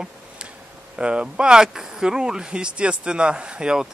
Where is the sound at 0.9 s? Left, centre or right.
Centre.